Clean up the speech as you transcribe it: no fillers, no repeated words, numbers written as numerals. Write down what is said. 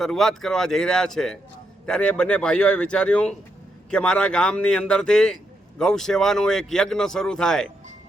શરૂઆત કરવા જઈ રહ્યા છે. ત્યારે એ બંને ભાઈઓએ વિચાર્યું કે મારા ગામની અંદરથી ગૌ સેવાનો એક યજ્ઞ શરૂ થાય.